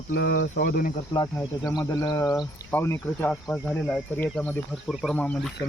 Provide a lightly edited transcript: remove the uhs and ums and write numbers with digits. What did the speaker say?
आपलं 2.25 acre plot आहे, त्याच्यामधलं 0.75 एकरच्या आसपास झालेलं आहे. तर याच्यामध्ये भरपूर प्रमाणामध्ये.